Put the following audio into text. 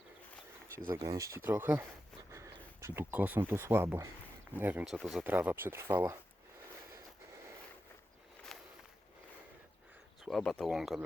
Się zagęści trochę. Czy tu kosą to słabo. Nie wiem, co to za trawa przetrwała. Słaba ta łąka dla